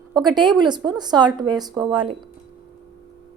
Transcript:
1 table spoon salt వేసుకోవాలి.